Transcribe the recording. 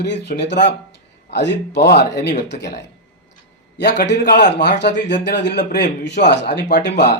सुनेत्रा अजित पवार यांनी व्यक्त केला आहे. या कठीण काळात महाराष्ट्रातील जनतेनं दिलेलं प्रेम, विश्वास आणि पाठिंबा.